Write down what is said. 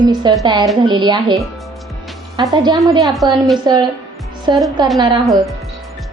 मिसळ तयार झालेली आहे. आता ज्यामध्ये आपण मिसळ सर्व करणार आहोत.